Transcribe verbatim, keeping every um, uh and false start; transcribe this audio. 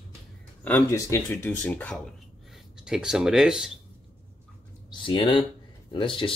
I'm just introducing color. Let's take some of this sienna and let's just